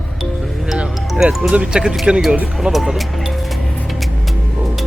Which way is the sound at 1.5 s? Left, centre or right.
Right.